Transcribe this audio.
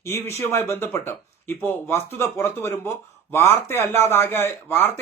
ഈ വിഷയവുമായി ബന്ധപ്പെട്ട് ഇപ്പോ വസ്തുത പുറത്തു വരുമ്പോൾ വാർത്തയല്ലാതാകാൻ.